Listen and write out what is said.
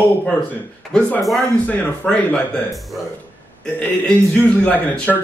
Old person. But it's like, why are you saying afraid like that? Right. It's usually like in a church.